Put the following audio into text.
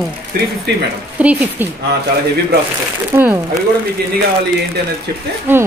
350 madam. 350. చాలా heavy braces. అవి కూడా మీకు ఎన్ని కావాలి ఏంటి అనేది చెప్తే.